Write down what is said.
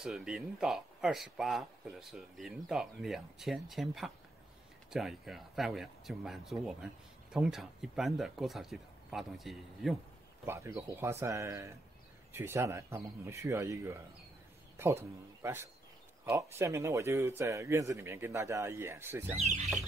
是0到28，或者是0到2000千帕这样一个范围，就满足我们通常一般的割草机的发动机用。把这个火花塞取下来，那么我们需要一个套筒扳手。好，下面呢我就在院子里面跟大家演示一下。